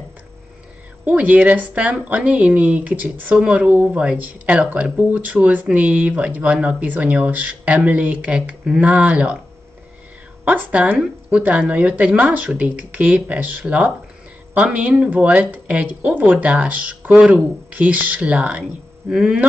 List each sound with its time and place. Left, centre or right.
1.0 s a woman's voice: centre
10.4 s a woman's voice: centre